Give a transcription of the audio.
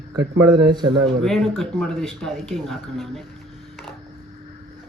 Cut ಮಾಡಿದ್ರೆ ಚೆನ್ನಾಗಿ ಬರುತ್ತೆ. ವೇಣು ಕಟ್ ಮಾಡಿದ್ರೆ ಇಷ್ಟ, ಅದಕ್ಕೆ ಹಿಂಗೆ ಹಾಕೊಂಡವನೆ.